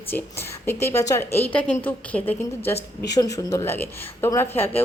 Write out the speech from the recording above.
দেখতেই পাচ্ছ। আর এইটা কিন্তু খেতে কিন্তু জাস্ট ভীষণ সুন্দর লাগে। তোমরা খেয়ে।